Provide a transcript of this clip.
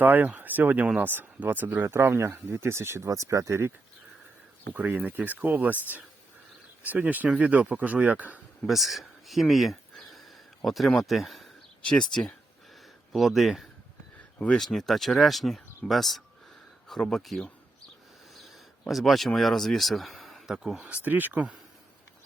Вітаю! Сьогодні у нас 22 травня 2025 рік, України, Київська область. В сьогоднішньому відео покажу, як без хімії отримати чисті плоди вишні та черешні без хробаків. Ось бачимо, я розвісив таку стрічку.